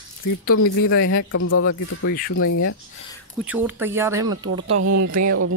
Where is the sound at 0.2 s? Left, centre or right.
Left.